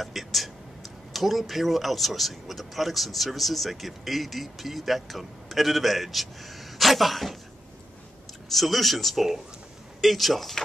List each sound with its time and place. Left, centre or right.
0.0 s a sound: centre
1.1 s speech: centre
8.5 s speech: centre